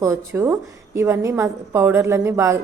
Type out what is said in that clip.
ఇవన్నీ పౌడర్లన్నీ బాగా.